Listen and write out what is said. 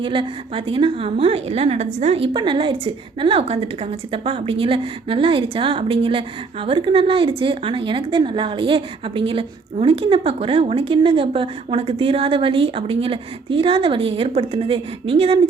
பார்த்தீங்கன்னா ஆமாம் எல்லாம் நடந்துச்சு தான், இப்போ நல்லா ஆயிடுச்சு, நல்லா உட்காந்துட்டு இருக்காங்க சித்தப்பா அப்படிங்கல. நல்லா ஆயிடுச்சா அப்படிங்கல. அவருக்கு நல்லா ஆயிடுச்சு, ஆனால் எனக்கு தான் நல்லா ஆகலையே அப்படிங்கல. உனக்கு என்னப்பா குறை, உனக்கு என்னங்க இப்போ உனக்கு தீராத வலி அப்படிங்கல. தீராத வலியை ஏற்படுத்தினதே நீங்கள் தானே.